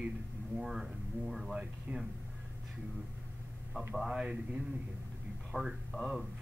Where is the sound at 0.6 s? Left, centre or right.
Centre.